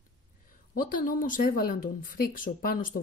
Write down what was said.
Όταν όμως έβαλαν τον Φρίξο πάνω στο